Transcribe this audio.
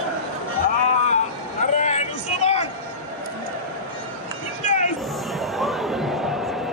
Keren Usman.